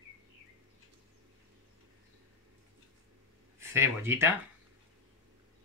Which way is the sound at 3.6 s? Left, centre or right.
Centre.